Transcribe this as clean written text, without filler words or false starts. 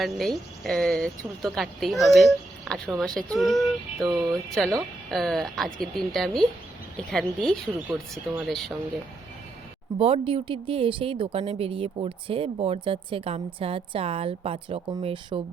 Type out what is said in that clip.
নেই, চুল তো কাটতেই হবে, 18 মাসের চুল। তো চলো আজকের দিনটা আমি এখান দিয়েই শুরু করছি তোমাদের সঙ্গে। বর ডিউটি দিয়ে এসেই দোকানে বেরিয়ে পড়ছে। বর যাচ্ছে গামছা, চাল, 5 রকমের সবজি।